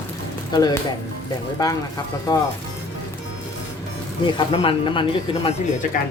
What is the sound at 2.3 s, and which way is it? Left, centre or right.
Speech, centre.